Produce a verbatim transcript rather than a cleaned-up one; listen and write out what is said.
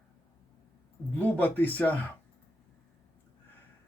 Длубатися.